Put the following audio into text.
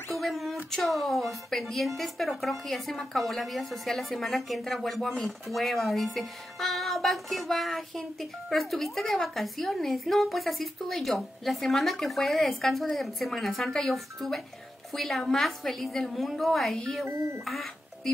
Tuve muchos pendientes, pero creo que ya se me acabó la vida social. La semana que entra vuelvo a mi cueva, dice. Ah, va que va, gente. Pero estuviste de vacaciones. No, pues así estuve yo. La semana que fue de descanso de Semana Santa, yo fui la más feliz del mundo ahí.